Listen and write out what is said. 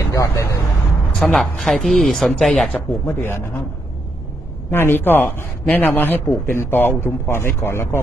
ยอดได้เลย สำหรับใครที่สนใจอยากจะปลูกมะเดื่อนะครับ หน้านี้ก็แนะนำว่าให้ปลูกเป็นตออุทุมพรไว้ก่อนแล้วก็